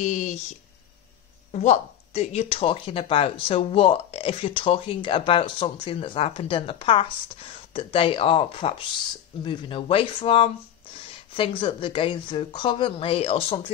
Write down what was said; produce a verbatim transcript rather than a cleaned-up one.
What that you're talking about. So what if you're talking about something that's happened in the past that they are perhaps moving away from, things that they're going through currently, or something.